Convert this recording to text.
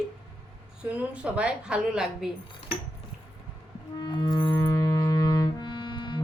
শুনুন সবাই, ভালো লাগবে।